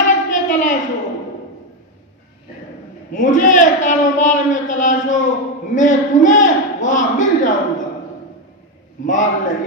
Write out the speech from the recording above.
में तलाशो, मुझे कारोबार में तलाशो, मैं तुम्हें वहां मिल जाऊंगा। माल नहीं।